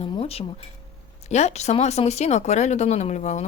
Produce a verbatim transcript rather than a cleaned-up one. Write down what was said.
Намочимо. Я сама самостійно акварелью давно не малювала.